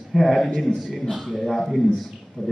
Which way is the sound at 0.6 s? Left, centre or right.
Centre.